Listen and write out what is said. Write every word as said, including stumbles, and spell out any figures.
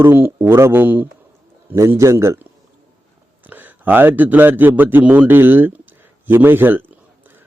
ஊரும் உறவும் நெஞ்சங்கள். ஆயிரத்தி தொள்ளாயிரத்தி எண்பத்தி மூன்றில் இமைகள்.